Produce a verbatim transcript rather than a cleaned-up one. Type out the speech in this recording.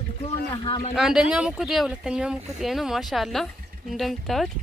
አንደኛ ሙኩት ይሄ፣ ሁለተኛ ሙኩት ይሄ ነው። ማሻአላ እንደምታዩት።